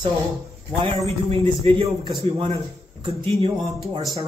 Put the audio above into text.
So why are we doing this video? Because we want to continue on to our